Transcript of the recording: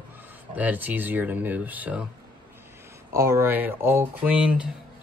that it's easier to move. So, all right, all cleaned.